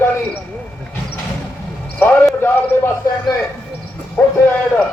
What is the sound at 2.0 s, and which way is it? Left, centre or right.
Speech, left.